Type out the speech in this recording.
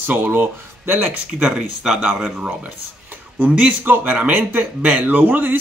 Solo dell'ex chitarrista Darrell Roberts. Un disco veramente bello, uno dei dischi